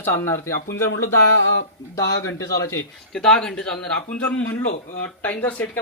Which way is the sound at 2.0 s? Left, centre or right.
Left.